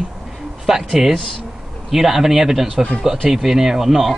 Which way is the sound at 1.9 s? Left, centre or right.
Centre.